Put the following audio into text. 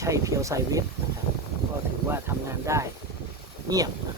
ช่ pure sine wave นะครับ ก็ถือว่าทำงานได้ เงียบนะ